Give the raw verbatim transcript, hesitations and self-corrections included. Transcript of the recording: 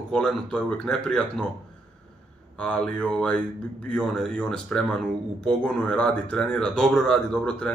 Koleno, to je uvek neprijatno, ali ovaj, i on je, i on je spreman, u, u pogonu je, radi, trenira, dobro radi, dobro trenira.